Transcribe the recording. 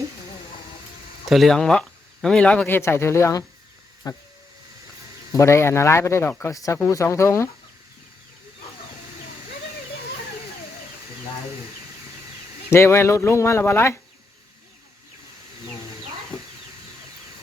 ถั่วเหลืองบ่ น้องมีร้อยเพิ่นเฮ็ดใส่ถั่วเหลือง บ่ได้อันตรายปานใดดอก ก็สาคูสองถุง เด้ แม่นรถลุงมาแล้วบ่หลาย